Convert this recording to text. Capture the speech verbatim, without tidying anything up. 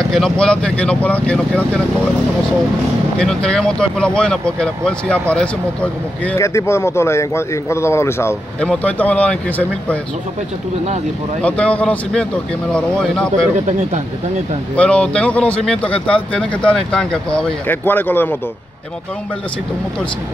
Que no pueda, que no pueda, que no quiera tener problemas con nosotros, que no entregue el motor por la buena, porque después si aparece el motor como quiera. ¿Qué tipo de motor es y en, cu- y en cuánto está valorizado? El motor está valorado en quince mil pesos. ¿No sospechas tú de nadie por ahí? No tengo conocimiento que me lo robó ni nada, pero... Que está en el tanque, está en el tanque. Pero tengo conocimiento que está, tiene que estar en el tanque todavía. ¿Qué, cuál es el color del motor? El motor es un verdecito, un motor cinco.